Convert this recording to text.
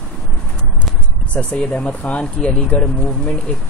sir Syed Ahmad Khan की Aligarh movement एक